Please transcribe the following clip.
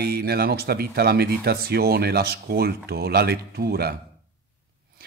Nella nostra vita la meditazione, l'ascolto, la lettura.